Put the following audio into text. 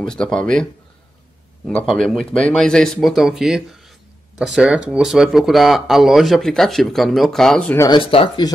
Vamos ver se dá pra ver. Não dá pra ver muito bem, mas é esse botão aqui, tá certo? Você vai procurar a loja de aplicativo, que no meu caso já está aqui.